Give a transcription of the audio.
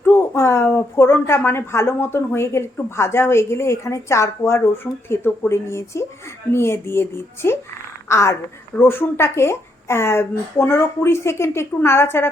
একটু ফোড়নটা মানে ভালো মতন হয়ে গেলে, একটু ভাজা হয়ে গেলে এখানে 4 কোয়া রসুন থেতো করে নিয়েছি, নিয়ে দিয়ে দিচ্ছি। আর রসুনটাকে 15-20 সেকেন্ড একটু নাড়াচাড়া।